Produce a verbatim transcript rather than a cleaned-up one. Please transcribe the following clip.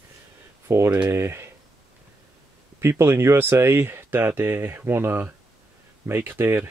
For uh, people in U S A that uh, wanna make their